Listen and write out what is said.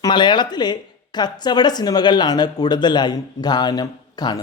മലയാളത്തിലെ കച്ചവട സിനിമകളിലാണ് കൂടുതലായും ഗാനം കാണുന്നത്.